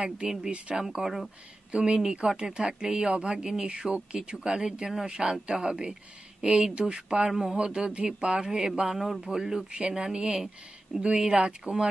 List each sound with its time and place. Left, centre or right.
0.0 s speech: centre
1.7 s speech: right
7.2 s speech: centre
7.5 s speech: right
8.5 s speech: centre
8.8 s a man's voice: centre
9.7 s speech: right